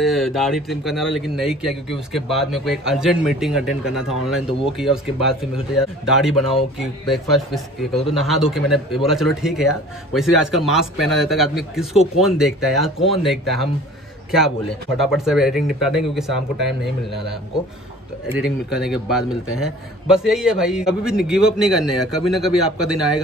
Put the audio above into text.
दाढ़ी ट्रिम करने वाला, लेकिन नहीं किया क्योंकि उसके बाद मेरे को एक urgent meeting attend करना था ऑनलाइन, तो वो किया। उसके बाद फिर मैं सोचा यार दाढ़ी बनाओ कि ब्रेकफास्ट करो, तो नहा धो के मैंने बोला चलो ठीक है यार, वैसे भी आजकल मास्क पहना रहता है आदमी, किसको कौन देखता है यार, कौन देखता है, हम क्या बोले। फटाफट से एडिटिंग निपटा दें क्योंकि शाम को टाइम नहीं मिलने वाला है हमको, तो एडिटिंग करने के बाद मिलते हैं। बस यही है भाई, कभी भी गिव अप नहीं करने का, कभी ना कभी आपका दिन आएगा।